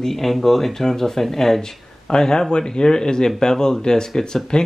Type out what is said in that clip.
The angle in terms of an edge. I have what here is a bevel disc. It's a pink.